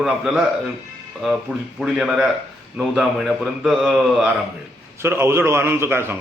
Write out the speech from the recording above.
आपल्याला पुढील येणाऱ्या 9-10 महिन्यापर्यंत आराम मिळेल. सर, अवजड वाहनांचं काय सांगा?